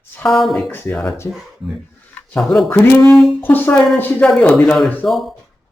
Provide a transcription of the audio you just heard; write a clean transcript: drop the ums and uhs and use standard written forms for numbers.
3x야. 알았지? 네. 자, 그럼 그림이 코사인은 시작이 어디라 그랬어?